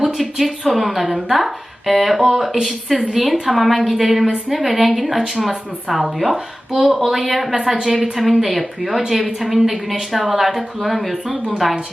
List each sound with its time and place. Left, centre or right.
0.0 s a woman's voice: centre